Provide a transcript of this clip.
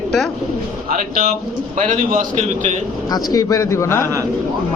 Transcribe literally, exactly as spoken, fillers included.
একটা আরেকটা বাইরে দিব আজকের ভিতরে। আজকেই বাইরে দিব না? হ্যাঁ, হ্যাঁ।